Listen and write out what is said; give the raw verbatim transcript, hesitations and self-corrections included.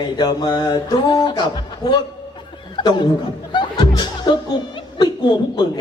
จะมาสู้กับพวก ต้องหูครับ ก็กูไม่กลัวพวกมึงไง